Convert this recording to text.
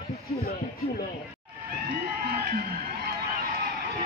Chulo, chulo.